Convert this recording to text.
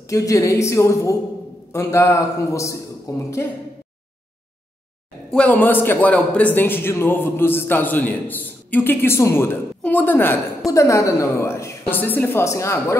Que eu direi se eu vou andar com você. Como que é? O Elon Musk agora é o presidente de novo dos Estados Unidos. E o que que isso muda? Não muda nada. Não muda nada não, eu acho. Não sei se ele fala assim, ah, agora